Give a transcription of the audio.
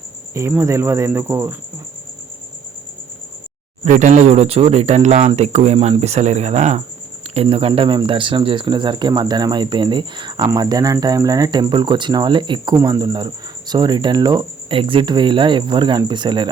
ఏమో తెలియదు ఎందుకో. రిటర్న్లో చూడొచ్చు, రిటర్న్లో అంత ఎక్కువ ఏమో అనిపిస్తలేరు కదా, ఎందుకంటే మేము దర్శనం చేసుకునేసరికి మధ్యాహ్నం అయిపోయింది. ఆ మధ్యాహ్నం టైంలోనే టెంపుల్కి వచ్చిన వాళ్ళు ఎక్కువ మంది ఉన్నారు. సో రిటర్న్లో ఎగ్జిట్ వేలో ఎవ్వరు కనిపిస్తలేరు.